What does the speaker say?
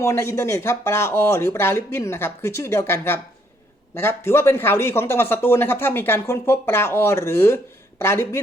มูลในอินเทอร์เน็ตครับปลาออหรือปลาริบบิ้นนะครับคือชื่อเดียวกันครับ นะครับ ถือว่าเป็นข่าวดีของจังหวัดสตูลนะครับ ถ้ามีการค้นพบปลาออหรือปลาริบบิ้น